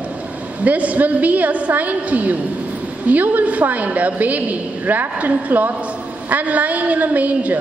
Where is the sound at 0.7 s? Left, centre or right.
Right.